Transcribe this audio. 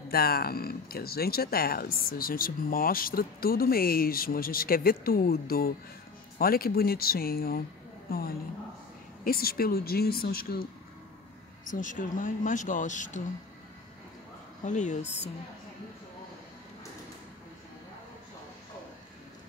Que a gente é dessa, a gente mostra tudo mesmo, a gente quer ver tudo. Olha que bonitinho, olha. Esses peludinhos são os que eu mais gosto. Olha isso.